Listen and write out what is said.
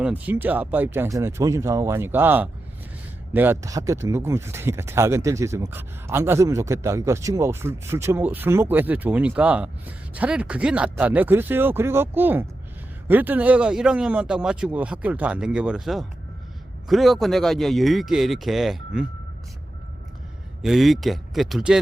진짜 아빠 입장에서는 존심 상하고 하니까 내가 학교 등록금을 줄 테니까 대학원 될 수 있으면 안 갔으면 좋겠다. 그러니까 친구하고 술 먹고 해도 좋으니까 차라리 그게 낫다. 내가 그랬어요. 그래갖고 그랬더니 애가 1학년만 딱 마치고 학교를 더 안 댕겨버렸어. 그래갖고 내가 이제 여유있게 이렇게, 응? 여유있게. 그 둘째.